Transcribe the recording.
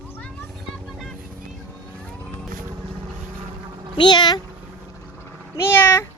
Mia! Mia!